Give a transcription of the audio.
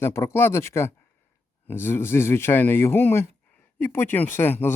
Прокладочка зі звичайної гуми. І потім все.